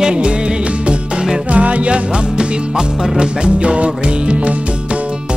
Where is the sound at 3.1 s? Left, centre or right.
Right.